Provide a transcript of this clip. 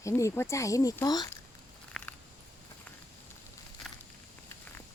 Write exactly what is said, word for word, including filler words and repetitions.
เห็นอีกบ่จ้าเห็นอีกบ่